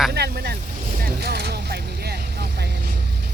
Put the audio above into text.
มื้อนั้นน้องไปนี่แด้น้องไป